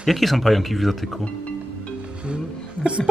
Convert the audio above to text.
Jakie są pająki w dotyku?